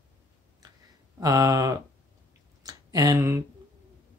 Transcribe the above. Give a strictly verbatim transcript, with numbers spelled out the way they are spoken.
Uh, and.